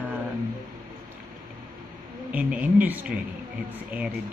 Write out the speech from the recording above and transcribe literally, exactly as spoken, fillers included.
Um, in industry, it's added.